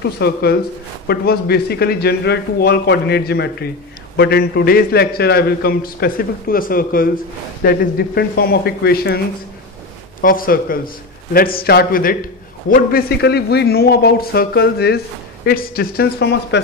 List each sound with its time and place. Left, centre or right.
0.2 s a man's voice: left
10.2 s a man's voice: left